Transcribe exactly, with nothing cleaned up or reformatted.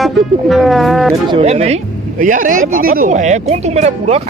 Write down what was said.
मैं पीछे हो गया नहीं यार, एक तो दे दो। है कौन तू मेरा पूरा।